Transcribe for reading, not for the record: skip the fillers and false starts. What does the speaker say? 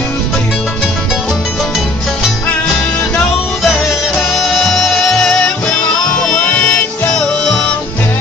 Feel. I know that I will always go on.